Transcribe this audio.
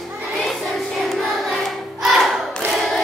Anois an similear.